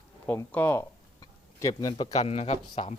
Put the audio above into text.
ผมก็ เก็บเงินประกันนะครับ